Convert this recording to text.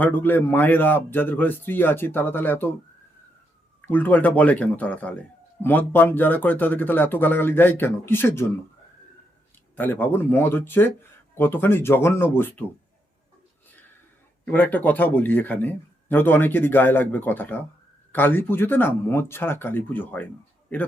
ঘরে ঢুকলে মায়েরা, যাদের ঘরে স্ত্রী আছে, তারা তাহলে এত উল্টোপাল্টা বলে কেন? তারা তাহলে মদ পান যারা করে তাদেরকে তাহলে এত গালাগালি দেয় কেন, কিসের জন্য? তাহলে ভাবুন মদ হচ্ছে কতখানি জঘন্য বস্তু। এবার একটা কথা বলি এখানে, হয়তো অনেকেরই গায়ে লাগবে কথাটা, কালী পুজোতে না মদ ছাড়া কালী পুজো হয় না। এটা।